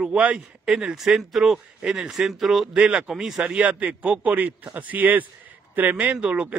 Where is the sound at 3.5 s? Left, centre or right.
Right.